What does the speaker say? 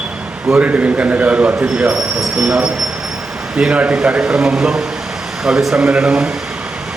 గోరటి వెంకన్న గారు అతిథిగా వస్తున్నారు. ఈనాటి కార్యక్రమంలో కవి సమ్మేళనము.